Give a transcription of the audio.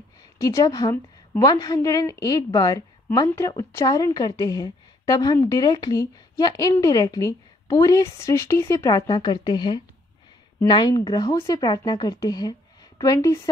कि जब हम 108 बार मंत्र उच्चारण करते हैं तब हम डायरेक्टली या इनडायरेक्टली पूरे सृष्टि से प्रार्थना करते हैं, 9 ग्रहों से प्रार्थना करते हैं, 27।